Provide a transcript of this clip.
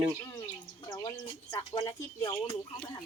เดี๋ยววันอาทิตย์เดี๋ยวหนูเข้าไปหา